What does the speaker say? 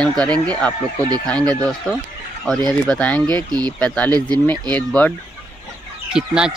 करेंगे, आप लोग को दिखाएंगे दोस्तों, और यह भी बताएंगे कि 45 दिन में एक बर्ड कितना।